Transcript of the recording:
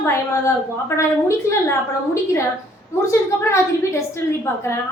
பயமாக தான் இருக்கும். அப்போ நான் இதை முடிக்கல, அப்போ நான் முடிக்கிறேன், முடிச்சதுக்கப்புறம் நான் திருப்பி டெஸ்ட் எழுதி பார்க்குறேன்.